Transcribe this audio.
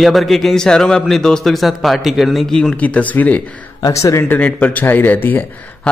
दुनिया भर के कई शहरों में अपने दोस्तों के साथ पार्टी करने की उनकी तस्वीरें अक्सर इंटरनेट पर छाई रहती है।